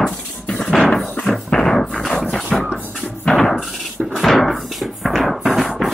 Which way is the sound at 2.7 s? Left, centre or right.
Centre.